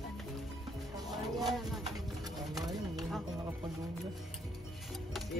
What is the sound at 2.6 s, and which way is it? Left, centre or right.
Speech, centre.